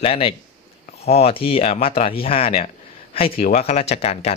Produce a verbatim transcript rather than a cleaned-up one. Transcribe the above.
และใน ข้อที่มาตราที่ห้าเนี่ยให้ถือว่าข้าราชการการ